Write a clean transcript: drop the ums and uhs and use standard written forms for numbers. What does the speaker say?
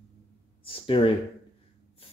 Spirit.